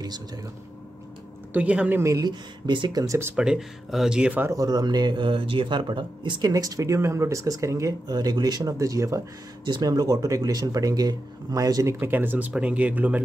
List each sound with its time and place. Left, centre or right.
1.5 s speech: centre
2.0 s speech: right
2.2 s speech: right
3.3 s speech: centre
4.5 s speech: right
6.5 s speech: right
8.7 s speech: right
11.9 s speech: right